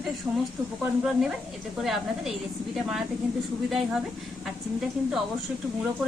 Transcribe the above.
সমস্ত উপকরণগুলো নেবেন, এতে করে আপনাদের এই রেসিপিটা বানাতে কিন্তু সুবিধাই হবে। আর চিনিটা কিন্তু অবশ্যই একটু গুঁড়ো করে।